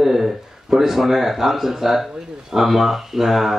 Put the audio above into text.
Produce பண்ண Thomson sir. ஆமாம்.